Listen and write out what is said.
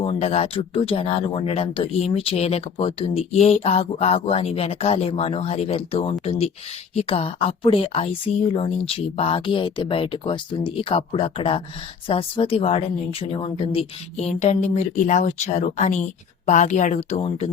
ఉండగా చుట్టూ జనాలు ఉండడంతో ఏమీ చేయలేకపోతుంది. ఏ ఆగు ఆగు అని వెనకాలే మనోహరి వెళ్తూ ఉంటుంది. ఇక అప్పుడే ఐసీయూలో నుంచి బాగి అయితే బయటకు వస్తుంది. ఇక అప్పుడు అక్కడ సరస్వతి వాడ నించుని ఉంటుంది. ఏంటండి మీరు ఇలా వచ్చారు అని బాగి అడుగుతూ ఉంటుంది.